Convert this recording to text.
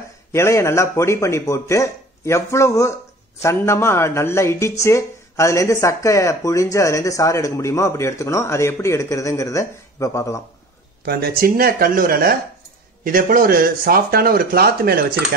இலையை நல்லா பொடி பண்ணி போட்டு எவ்வளவு சன்னமாக நல்லா இடித்து அதுலேருந்து சக்கையை புழிஞ்சு அதுலேருந்து சாறு எடுக்க முடியுமோ அப்படி எடுத்துக்கணும். அதை எப்படி எடுக்கிறதுங்கிறத இப்போ பார்க்கலாம். இப்போ அந்த சின்ன கல்லுரலை இதே போல் ஒரு சாஃப்டான ஒரு கிளாத் மேலே வச்சிருக்கேன்.